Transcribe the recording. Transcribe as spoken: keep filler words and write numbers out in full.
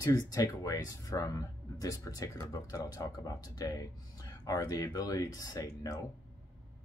Two takeaways from this particular book that I'll talk about today are the ability to say no.